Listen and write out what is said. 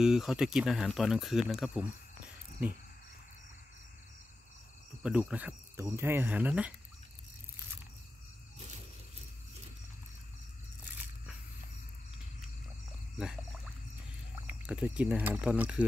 คือเขาจะกินอาหารตอนกลางคืนนะครับผม นี่ ปลาดุกนะครับเดี๋ยวผมจะให้อาหารแล้วนะ ก็จะกินอาหารตอนกลางคืน